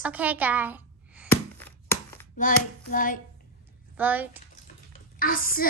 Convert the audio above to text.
Okay, guys. Vote, vote, vote. Awesome.